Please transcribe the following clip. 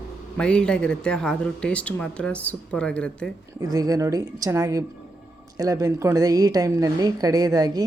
ಮೈಲ್ಡಾಗಿರುತ್ತೆ, ಆದರೂ ಟೇಸ್ಟ್ ಮಾತ್ರ ಸೂಪರಾಗಿರುತ್ತೆ. ಇದೀಗ ನೋಡಿ, ಚೆನ್ನಾಗಿ ಎಲ್ಲ ಬೆಂದ್ಕೊಂಡಿದೆ. ಈ ಟೈಮ್ನಲ್ಲಿ ಕಡೆಯದಾಗಿ.